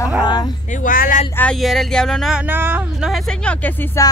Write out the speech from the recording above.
Igual ayer el diablo no nos enseñó que si sabe.